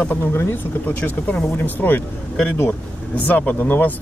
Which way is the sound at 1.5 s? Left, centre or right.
Left.